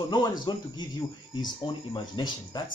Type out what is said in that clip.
No one is going to give you his own imagination. That's